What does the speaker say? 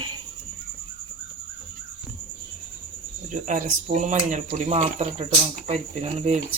ഒരു അര സ്പൂൺ മഞ്ഞൾപ്പൊടി മാത്രം ഇട്ടിട്ട് നമുക്ക് പരിപ്പിനൊന്ന് വേവിച്ച്.